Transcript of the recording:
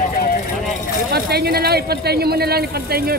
Ipantay nyo na lang, ipantay nyo muna lang, ipantay nyo.